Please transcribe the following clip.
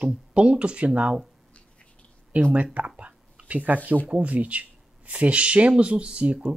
Um ponto final em uma etapa. Fica aqui o convite. Fechemos um ciclo.